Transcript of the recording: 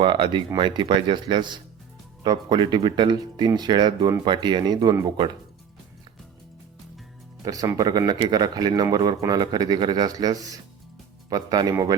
अधिक माहिती पाहिजे असल्यास top quality beetle, तीन शेळ्या, दोन पाठी आणि दोन बोकड. तर संपर्क नक्की करा खालील नंबरवर कोणाला खरेदी करायचे असल्यास. पत्ता आणि मोबाईल.